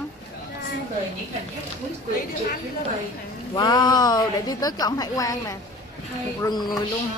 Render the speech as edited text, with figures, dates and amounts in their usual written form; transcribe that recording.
Xin mời những hành khách cuối cùng trên chuyến bay. Wow, để đi tới cổng hải quan nè. Một rừng người luôn.